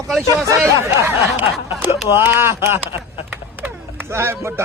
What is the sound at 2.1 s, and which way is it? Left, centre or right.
Speech, right.